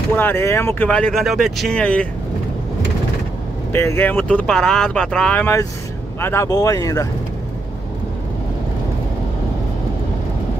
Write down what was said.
Curarema, que vai ligando é o Betim aí. Peguemos tudo parado pra trás, mas vai dar boa ainda.